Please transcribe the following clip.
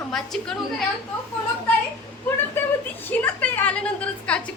थांबा, चिकन वगैरे आणतो. पूनमताई, पूनमताई म्हणते, हिना ताई आल्यानंतरच का चिकन?